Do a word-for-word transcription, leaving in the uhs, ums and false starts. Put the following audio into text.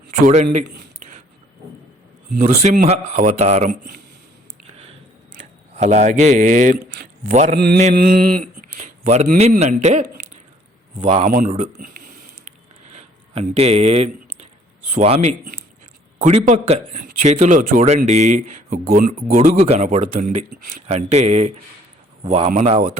చూడండి, నృసింహ అవతారం. అలాగే వర్ణిన్, వర్ణిన్ అంటే వామనుడు. అంటే స్వామి కుడిపక్క చేతిలో చూడండి, గొడుగు కనపడుతుంది, అంటే వామనావతారం.